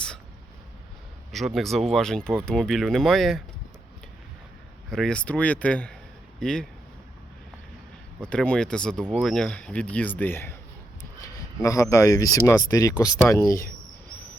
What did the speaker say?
Жодних зауважень по автомобілю немає. Реєструєте і отримуєте задоволення від їзди. Нагадаю, 18 рік, останній.